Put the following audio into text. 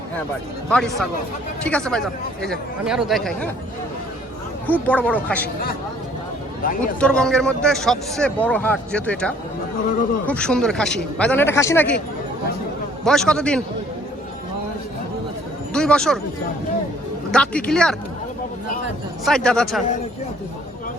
হ্যাঁ, বাড়ি। বাড়ির ছাগল। ঠিক আছে ভাইজান, এই যে আমি আরো দেখাই। হ্যাঁ, খুব বড় বড় খাসি। উত্তরবঙ্গের মধ্যে সবচেয়ে বড় হাট যেহেতু এটা, খুব সুন্দর খাসি। ভাইজান, এটা খাসি নাকি? বয়স কতদিন? 2 বছর। দাঁত কি ক্লিয়ার? সাইড দাঁত। আচ্ছা।